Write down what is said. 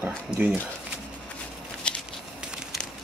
Денег.